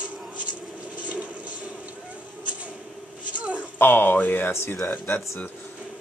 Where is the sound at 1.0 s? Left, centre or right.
Right.